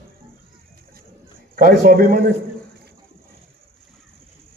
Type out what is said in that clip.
काय स्वाभिमान आहे?